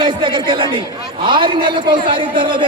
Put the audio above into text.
దగ్గరికి వెళ్ళండి. 6 నెలలకు ఒకసారి ధరలు.